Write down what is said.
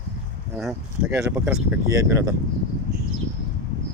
Ага, такая же покраска, как и я, оператор.